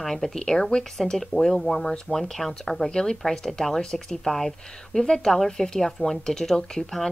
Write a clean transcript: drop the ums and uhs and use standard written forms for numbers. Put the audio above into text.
But the Airwick Scented Oil Warmers 1 counts are regularly priced $1.65. We have that $1.50 off one digital coupon.